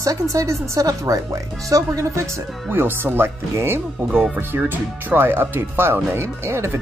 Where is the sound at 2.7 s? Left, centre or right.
Right.